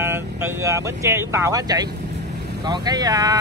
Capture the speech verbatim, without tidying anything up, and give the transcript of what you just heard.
Từ Bến Tre Vũng Tàu hả anh chị. Còn cái.